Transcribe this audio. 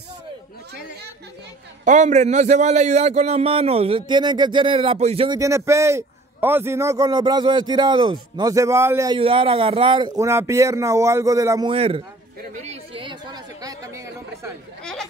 Hombre, no se vale ayudar con las manos. Tienen que tener la posición que tiene Pei, o si no, con los brazos estirados. No se vale ayudar a agarrar una pierna o algo de la mujer. Pero mire, y si ella sola se cae, también el hombre sale.